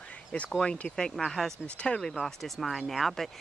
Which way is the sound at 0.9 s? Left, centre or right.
Centre.